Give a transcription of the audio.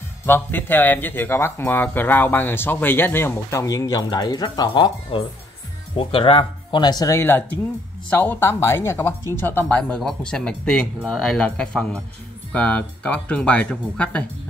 Vâng, tiếp theo em giới thiệu các bác Crown 3600 VZ, đây là một trong những dòng đẩy rất là hot ở của Crown. Con này series là 9687 nha các bác, 9687. Mời các bác cùng xem mặt tiền là đây là cái phần các bác trưng bày trong phòng khách đây.